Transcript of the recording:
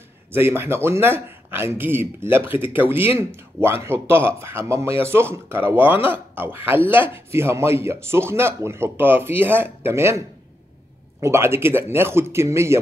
زي ما إحنا قلنا هنجيب لبخة الكاولين وهنحطها في حمام مية سخن، كروانة أو حلة فيها مية سخنة ونحطها فيها، تمام. وبعد كده ناخد كمية.